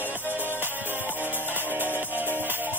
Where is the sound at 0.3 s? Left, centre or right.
Right.